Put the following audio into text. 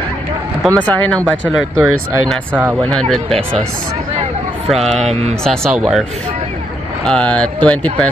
Ang pamasahe ng Bachelor Tours ay nasa 100 pesos from Sasa Wharf. At 20 pesos.